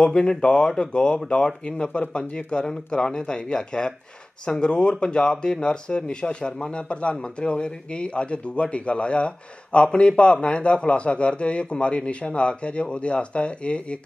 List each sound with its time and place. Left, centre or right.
0.0 s speech: left